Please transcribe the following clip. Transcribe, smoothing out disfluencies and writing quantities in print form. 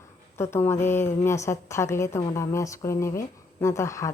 তো তোমাদের ম্যাশার থাকলে তোমরা ম্যাশ করে নেবে, না তো হাত।